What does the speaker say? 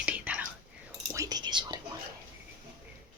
দাঁড়াও, ওইদিকে সরে বসে।